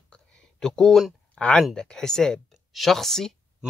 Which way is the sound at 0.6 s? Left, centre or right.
Centre.